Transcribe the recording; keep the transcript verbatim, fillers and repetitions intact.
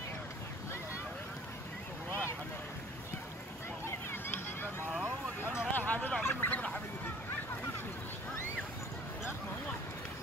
أنا رايح عليه بعمل له كده، راح عامل لي كده. لا ما هو.